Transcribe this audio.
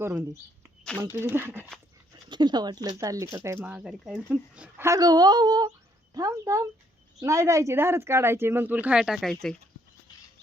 करून दे मग तुझी धार. तिला वाटलं चालली का काय माघारी काय. अगं हो हो, थांब थांब, नाही जायची, धारच काढायची, मग तुला खाय टाकायचंय.